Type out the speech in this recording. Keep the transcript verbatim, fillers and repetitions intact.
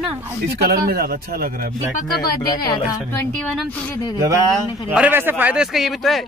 इस कलर में ज्यादा अच्छा लग रहा है। ब्लैक में का बर्थडे गया था, ट्वेंटी वन हम तुझे दे देते हैं। अरे वैसे फायदा इसका ये भी तो है।